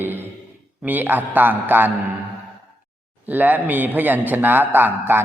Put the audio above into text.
มีอรรถต่างกัน และมีพยัญชนะต่างกัน